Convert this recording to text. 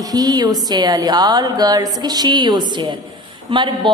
He use చేయాలి, all గర్ల్స్కి she use చేయాలి. మరి.